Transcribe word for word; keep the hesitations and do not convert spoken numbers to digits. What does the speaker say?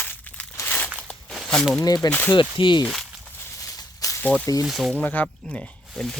ขนุนนี่เป็นพืชที่ โปรตีนสูงนะครับนี่เป็น